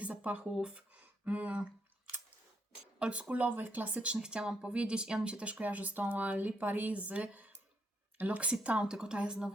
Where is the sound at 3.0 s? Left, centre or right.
Right.